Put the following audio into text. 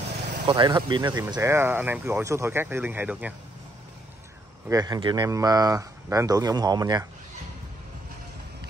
Có thể nó hết pin thì mình sẽ anh em cứ gọi số điện thoại khác để liên hệ được nha. Ok, anh chị anh em đã tin tưởng và ủng hộ mình nha.